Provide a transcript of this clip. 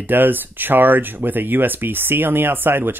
It does charge with a USB-C on the outside, which